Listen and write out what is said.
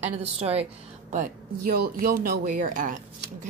End of the story. But you'll know where you're at. Okay.